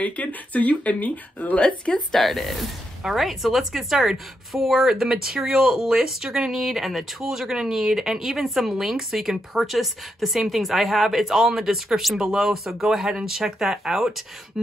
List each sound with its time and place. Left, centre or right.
0.0 s speech: left
2.1 s a woman's voice: centre